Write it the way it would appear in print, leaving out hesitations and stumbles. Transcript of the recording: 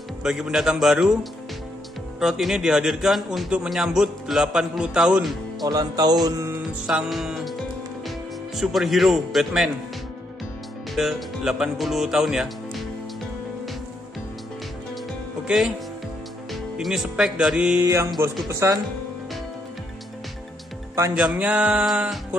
Bagi pendatang baru, rod ini dihadirkan untuk menyambut 80 tahun ulang tahun sang superhero Batman. 80 tahun ya. Oke, ini spek dari yang bosku pesan. Panjangnya